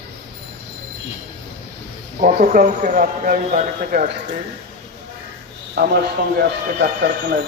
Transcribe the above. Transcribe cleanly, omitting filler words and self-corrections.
গতকালকে রাত্রে আমি বাড়ি থেকে আসছি, আমার সঙ্গে আজকে ডাক্তারখানায়।